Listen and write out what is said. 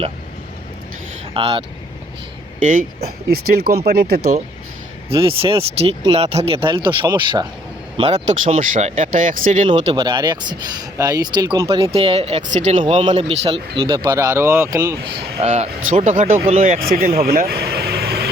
না। আর এই স্টিল কোম্পানিতে তো যদি সেন্স ঠিক না থাকে তাহলে তো সমস্যা, মারাত্মক সমস্যা, একটা অ্যাক্সিডেন্ট হতে পারে। আর স্টিল কোম্পানিতে অ্যাক্সিডেন্ট হওয়া মানে বিশাল ব্যাপার। আরও এখন ছোটোখাটো কোনো অ্যাক্সিডেন্ট হবে না।